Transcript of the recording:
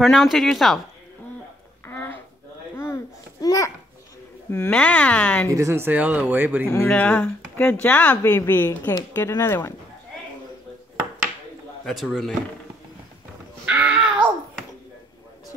Pronounce it yourself. Man. He doesn't say all the way, but he means it. Good job, baby. Okay, get another one. That's a real name. Ow!